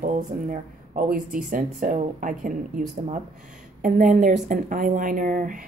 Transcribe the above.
And they're always decent, so I can use them up. And then there's an eyeliner.